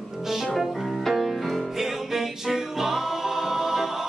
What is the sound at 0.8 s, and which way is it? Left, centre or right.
Music, centre.